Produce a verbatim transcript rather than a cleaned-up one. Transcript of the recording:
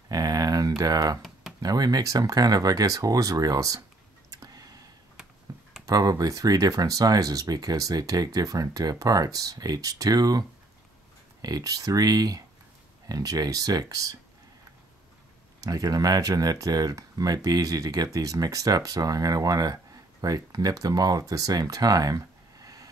And uh, now we make some kind of, I guess, hose reels. Probably three different sizes because they take different uh, parts. H two, H three, and J six. I can imagine that uh, it might be easy to get these mixed up, so I'm gonna wanna like nip them all at the same time.